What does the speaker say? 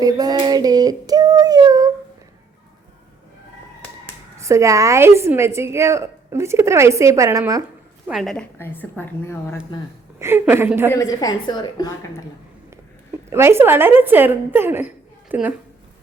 Birthday to you. So guys, മെച്ചിക്ക് എത്ര വയസ്സായി പറയണമാ? വേണ്ടല്ലേ? വയസ്സ് പറഞ്ഞ് ഓറക്കണ. വേണ്ട. ഫാൻസ് പറയും. ഓണാക്കണ്ടല്ലോ. വയസ്സ് വളരെ ചെറുതാണ്. തിന്നോ.